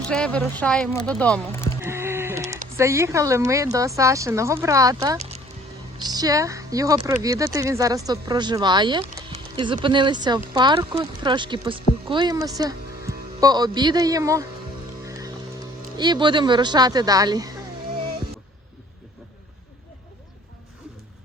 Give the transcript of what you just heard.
Вже вирушаємо додому. Заїхали ми до Сашиного брата ще його провідати. Він зараз тут проживає. І зупинилися в парку, трошки поспілкуємося, пообідаємо і будемо вирушати далі.